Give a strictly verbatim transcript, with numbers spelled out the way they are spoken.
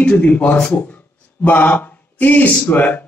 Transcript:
To the power four বা এ square.